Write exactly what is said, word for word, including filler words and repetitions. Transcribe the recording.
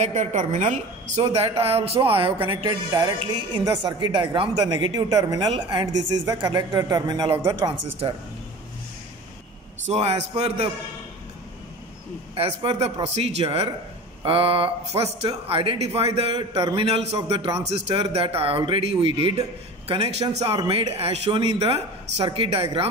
Collector terminal. So that I also I have connected directly in the circuit diagram the negative terminal, and this is the collector terminal of the transistor. So as per the as per the procedure, uh, first identify the terminals of the transistor that I already we did. Connections are made as shown in the circuit diagram.